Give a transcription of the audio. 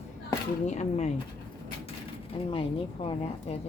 ทีนี้อันใหม่ อันใหม่นี่พอละเดี๋ยวจะ